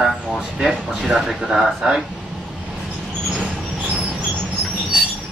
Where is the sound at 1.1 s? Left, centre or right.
Centre.